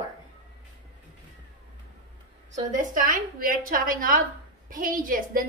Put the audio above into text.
So this time, we are talking of pages, the